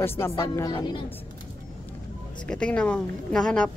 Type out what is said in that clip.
Na bag na lang. Sige, tingnan mo. Nahanap.